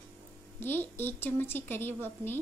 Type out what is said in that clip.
ये 1 चम्मच के करीब अपने।